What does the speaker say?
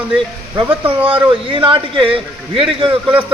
ఉంది. ప్రభుత్వం వారు ఈనాటికి వీడి కులస్తులు.